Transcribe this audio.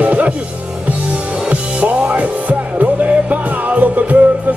Együtt! Ha egyszer odébb állok a görtö.